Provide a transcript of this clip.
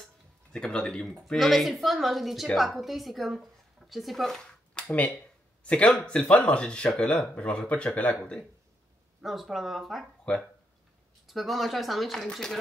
C'est comme genre des légumes coupés. Non, mais c'est le fun de manger des chips à côté, c'est comme, je sais pas. Mais c'est le fun de manger du chocolat. Mais je mangerai pas de chocolat à côté. Non, c'est pas la même affaire. Pourquoi? Tu peux pas manger un sandwich avec du chocolat.